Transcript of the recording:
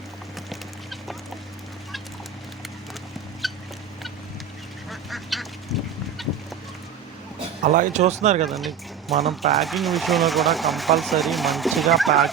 అలాగే చూస్తున్నారు కదండి, మనం ప్యాకింగ్ విషయంలో కూడా కంపల్సరీ మంచిగా ప్యాక్.